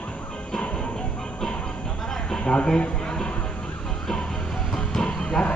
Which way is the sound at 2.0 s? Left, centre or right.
Centre.